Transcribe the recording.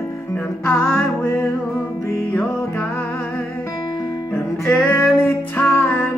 and I will be your guide. And any time.